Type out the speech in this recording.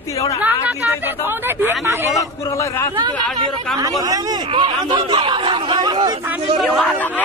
एउटा आड लिँदै गर्दा गलत कुरालाई राजनीतिक आड लिएर काम नगर्नु।